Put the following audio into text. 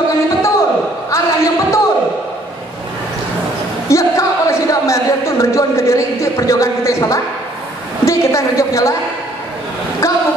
Yang betul, arah yang betul. Ya kau kalau tidak dia tu nerjun ke diri itu perjuangan kita salah. Di kita ngerja penyalah. Kau.